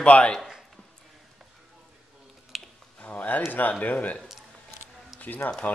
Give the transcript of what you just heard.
Bite. Oh, Addie's not doing it. She's not ponying.